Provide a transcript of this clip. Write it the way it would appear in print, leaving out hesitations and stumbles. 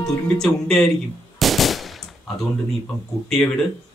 തുരുമ്പിച്ച ഉണ്ടയായിരിക്കും. അതുകൊണ്ട് നീ ഇപ്പം കുട്ടിയെ വിട്.